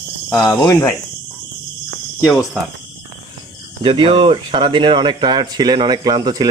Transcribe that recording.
মুমিন ভাই, কি অবস্থা? যদিও সারাদিনের অনেক টায়ার্ড ছিলেন, অনেক ক্লান্ত ছিলেন।